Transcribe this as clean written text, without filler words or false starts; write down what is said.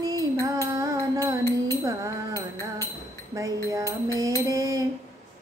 निभाना निभाना भैया मेरे।